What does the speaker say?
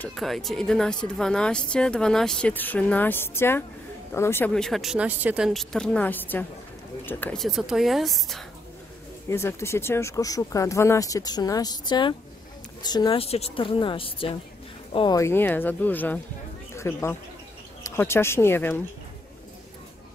Czekajcie, 11, 12, 12, 13. Ona musiałaby mieć chyba 13, ten 14. Czekajcie, co to jest? Jezu, jak to się ciężko szuka. 12, 13, 13, 14. Oj, nie, za duże chyba. Chociaż nie wiem.